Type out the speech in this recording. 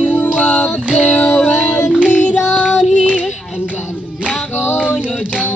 Up there and me down here. I'm gonna knock on your door.